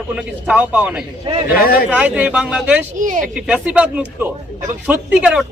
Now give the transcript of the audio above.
কোনো কিছু চাওয়া পাওয়া নাই। আমরা চাই যে এই বাংলাদেশ একটি ফ্যাসিবাদ মুক্ত এবং সত্যিকার।